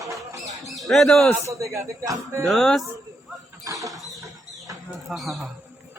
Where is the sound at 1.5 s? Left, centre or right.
Right.